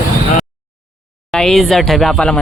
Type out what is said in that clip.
काही जर ठबे आपल्याला.